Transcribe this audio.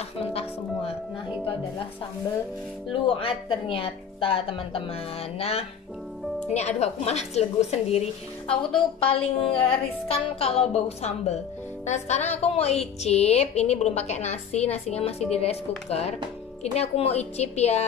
Mentah semua. Nah, itu adalah sambal luat ternyata teman-teman. Nah, ini aduh aku malah celegu sendiri. Aku tuh paling riskan kalau bau sambal. Nah, sekarang aku mau icip. Ini belum pakai nasi, nasinya masih di rice cooker. Ini aku mau icip ya.